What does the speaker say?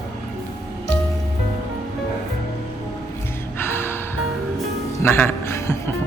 นะฮะ